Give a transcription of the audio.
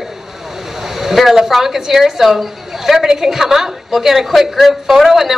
Vera LeFranc is here, so if everybody can come up, we'll get a quick group photo and then